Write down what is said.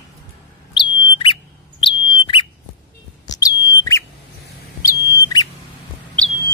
(no speech)